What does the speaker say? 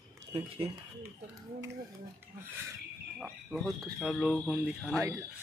देखिए बहुत कुछ आप लोगों को हम दिखाने।